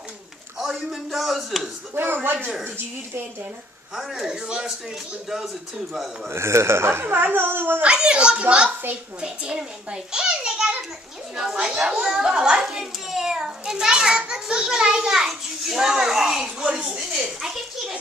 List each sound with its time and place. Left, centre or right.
0.6 s speech: centre
2.0 s speech: right
3.9 s a child's voice: centre
6.3 s speech: right
7.8 s a child's voice: centre
12.6 s a child's voice: centre